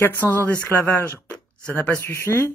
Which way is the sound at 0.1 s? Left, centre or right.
Left.